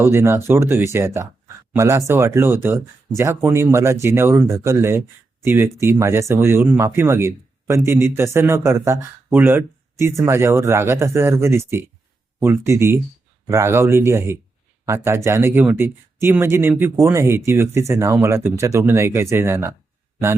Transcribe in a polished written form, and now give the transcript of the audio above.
दे ना, सोडतो विषय आता. मला असं वाटलं होतं ज्या कोणी मला जिन्यावरून ढकललंय ती व्यक्ती माझ्यासमोर येऊन माफी मागेल, पण तिने तसं न करता उलट तीच माझ्यावर रागात असल्यासारखं दिसते. उलटी ती रागावलेली आहे. आता जानकी म्हणते, ती म्हणजे नेमकी कोण आहे? ती व्यक्तीचं नाव मला तुमच्या तोंडून ऐकायचं आहे नाना. नाना.